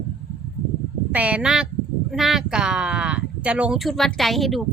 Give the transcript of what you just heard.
แต่นาค จะลงชุดวัดใจให้ดู